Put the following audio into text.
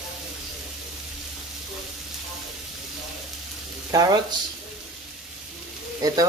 Carrots. Ito.